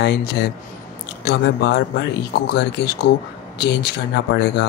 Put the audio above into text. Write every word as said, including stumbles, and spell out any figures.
Lines है, तो हमें बार बार इको करके इसको चेंज करना पड़ेगा।